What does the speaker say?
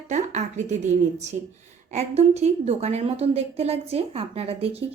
একটা আকৃতি দিয়ে নিচ্ছি। একদম ঠিক দোকানের মতন দেখতে লাগছে। আপনারা দেখি।